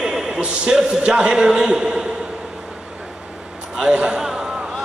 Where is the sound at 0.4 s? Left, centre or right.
Centre.